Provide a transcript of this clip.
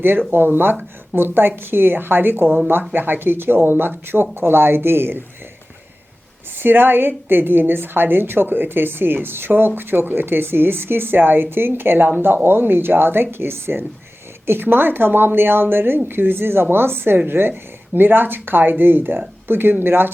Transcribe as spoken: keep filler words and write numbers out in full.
Olmak, mutlaki halik olmak ve hakiki olmak çok kolay değil. Sirayet dediğiniz halin çok ötesiyiz. Çok çok ötesiyiz ki sirayetin kelamda olmayacağı da kesin. İkmal tamamlayanların kürzi zaman sırrı Miraç kaydıydı. Bugün Miraç